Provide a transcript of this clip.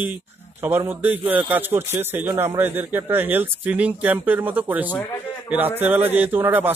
সবার মধ্যেই কাজ করছে, সেই জন্য আমরা এদেরকে একটা হেলথ স্ক্রিনিং ক্যাম্পের মতো করেছি। এই রাত্রেবেলা যেহেতু ওনারা।